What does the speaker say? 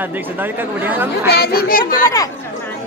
देख सकते हो कख बटिन।